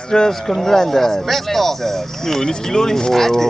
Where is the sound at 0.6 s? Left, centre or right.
Centre.